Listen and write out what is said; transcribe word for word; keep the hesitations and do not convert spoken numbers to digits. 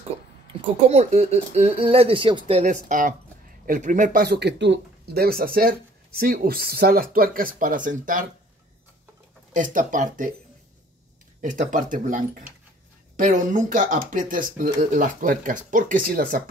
Como le decía a ustedes, uh, el primer paso que tú debes hacer, sí, usar las tuercas para sentar esta parte, esta parte blanca. Pero nunca aprietes las tuercas, porque si las aprietas,